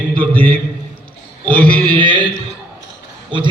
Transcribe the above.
দেব অহিরের।